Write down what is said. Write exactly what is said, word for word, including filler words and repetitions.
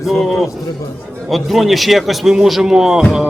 Ну, от дронів ще якось ми можемо.